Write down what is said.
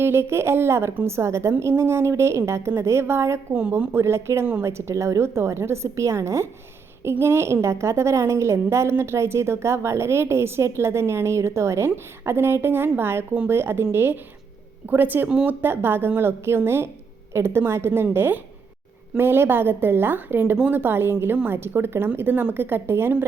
വീഡിയോയിലേക്ക് എല്ലാവർക്കും സ്വാഗതം. ഇന്ന് ഞാനിവിടെ ഉണ്ടാക്കുന്നത് വാഴക്കൂമ്പും ഉരുളക്കിഴങ്ങും വെച്ചിട്ടുള്ള ഒരു തോരൻ റെസിപ്പിയാണ്. ഇങ്ങനെ ഉണ്ടാക്കാത്തവരാണെങ്കിൽ എന്തായാലും ഒന്ന് ട്രൈ ചെയ്ത് നോക്കുക. വളരെ ടേസ്റ്റി ആയിട്ടുള്ളത് തന്നെയാണ് ഈ ഒരു തോരൻ. അതിനായിട്ട് ഞാൻ വാഴക്കൂമ്പ് അതിന്റെ കുറച്ച് മൂത്ത ഭാഗങ്ങളൊക്കെ ഒന്ന് എടുത്ത് മാറ്റുന്നുണ്ട്. മേലെ ഭാഗത്തുള്ള 2-3 പാളിയെങ്കിലും മാറ്റി കൊടുക്കണം. ഇത് നമുക്ക് കട്ട് ചെയ്യാനും